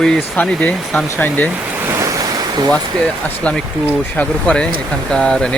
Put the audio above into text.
Sunny day, Sunshine day. তো আজকে আসলাম একটু সাগর পাড়ে, এখানকার।